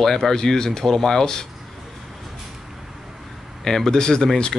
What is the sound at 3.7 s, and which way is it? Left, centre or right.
Speech, centre.